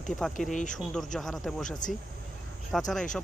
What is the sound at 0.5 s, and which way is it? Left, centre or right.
Speech, left.